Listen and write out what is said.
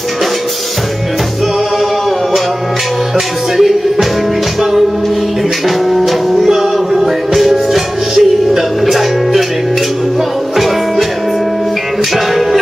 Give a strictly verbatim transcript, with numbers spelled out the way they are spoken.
So well, of the city,